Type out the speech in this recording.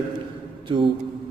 To